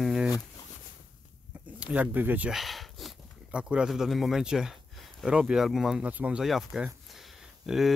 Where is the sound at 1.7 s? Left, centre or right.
Right.